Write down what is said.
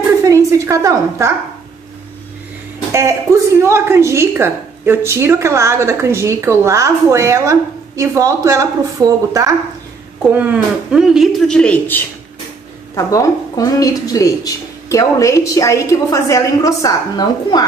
Preferência de cada um, tá? Cozinhou a canjica, eu tiro aquela água da canjica, eu lavo ela e volto ela pro fogo, tá? Com 1 litro de leite, tá bom? Com 1 litro de leite, que é o leite aí que eu vou fazer ela engrossar, não com água.